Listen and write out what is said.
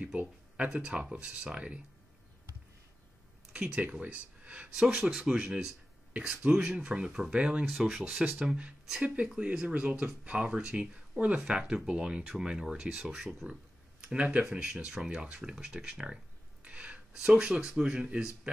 People at the top of society. Key takeaways. Social exclusion is exclusion from the prevailing social system, typically as a result of poverty or the fact of belonging to a minority social group. And that definition is from the Oxford English Dictionary. Social exclusion is